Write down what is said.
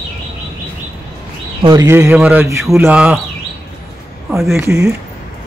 और ये है हमारा झूला। और देखिए।